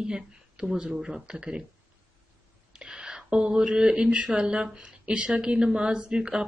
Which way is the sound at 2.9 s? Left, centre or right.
Right.